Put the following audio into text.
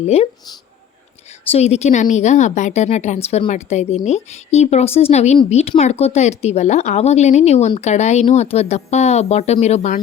So ಇದಕ್ಕೆ ನಾನೀಗ ಆ ಬ್ಯಾಟರ್ನ ಟ್ರಾನ್ಸ್ಫರ್ ಮಾಡ್ತಾಯಿದ್ದೀನಿ. ಈ ಪ್ರಾಸೆಸ್ ನಾವೇನು ಬೀಟ್ ಮಾಡ್ಕೋತಾ ಇರ್ತೀವಲ್ಲ, ಆವಾಗಲೇ ನೀವು ಒಂದು ಕಡಾಯಿನೋ ಅಥವಾ ದಪ್ಪ ಬಾಟಮ್ ಇರೋ.